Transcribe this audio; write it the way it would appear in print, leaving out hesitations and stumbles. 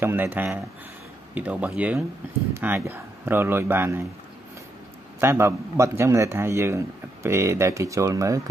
ចឹងមានន័យថាវីដេអូរបស់យើងអាចរកលុយបានហើយតែបើបិទអញ្ចឹងមានន័យថាយើងពេលដែលគេចូលមើល។